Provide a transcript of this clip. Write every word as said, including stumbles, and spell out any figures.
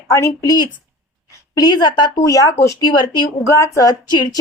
आणि please please आता तू या गोष्टीवरती उगाच चिडचिड.